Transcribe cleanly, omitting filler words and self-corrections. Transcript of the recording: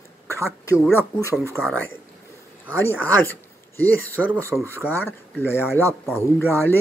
हा केवढा कुसंस्कार आहे. आणि आज हे सर्व संस्कार लयाला पाहून राहिले.